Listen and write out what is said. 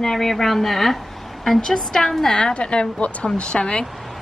Area around there, and just down there, I don't know what Tom's showing,